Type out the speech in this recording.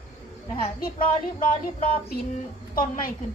นะคะรีบรอรีบรอรีบรอปีนต้นไม้ขึ้น